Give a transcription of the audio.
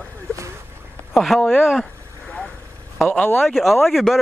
Oh, hell yeah. I like it. I like it better.